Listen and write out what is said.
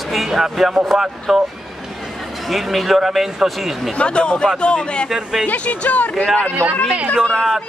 Abbiamo fatto il miglioramento sismico, abbiamo fatto degli interventi 10 giorni che hanno migliorato.